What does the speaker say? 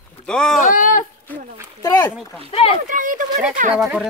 2, 3. 3. Ya va corriendo.